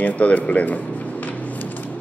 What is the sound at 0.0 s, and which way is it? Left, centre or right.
Speech, left.